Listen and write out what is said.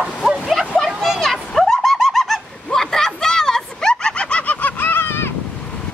O que, porquinhas? Vou atrás delas!